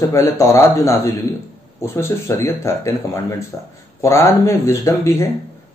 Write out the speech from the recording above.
पहले तौरात जो नाजिल हुई उसमें सिर्फ शरीयत था, 10 कमांडमेंट्स था। कुरान में विजडम भी है।